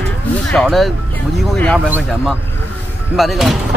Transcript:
你那小的，我一共给你200块钱吧。你把这个。